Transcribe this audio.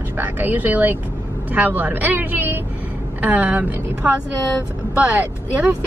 Back. I usually like to have a lot of energy and be positive, but the other thing